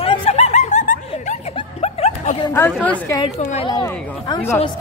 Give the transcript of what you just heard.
I'm so scared for my life. I'm so scared.